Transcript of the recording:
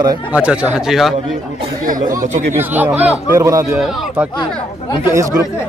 अच्छा अच्छा, हाँ जी हाँ। तो अभी उनके बच्चों के बीच में हमने पेयर बना दिया है ताकि उनके एज ग्रुप।